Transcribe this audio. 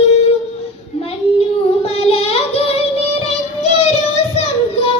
മഞ്ഞുമലകൾ നിറഞ്ഞൊരു സ്വർഗം.